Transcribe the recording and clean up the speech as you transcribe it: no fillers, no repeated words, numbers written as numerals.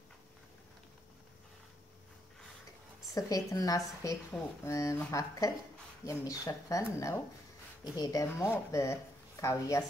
ስፌትና ስፌቱ መካከል የሚሸፈን ነው። ይሄ ደግሞ በካውያ።